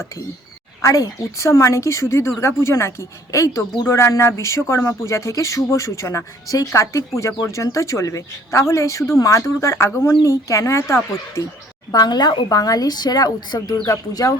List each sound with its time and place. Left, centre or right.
0.8 s speech: left
11.9 s a woman's voice: left